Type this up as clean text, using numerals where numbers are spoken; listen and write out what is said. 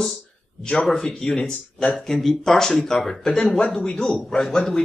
Geographic units that can be partially covered. But then what do we do, right? What do we